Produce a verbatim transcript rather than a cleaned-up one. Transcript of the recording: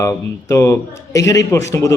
তো এখানেই প্রশ্নবোধক।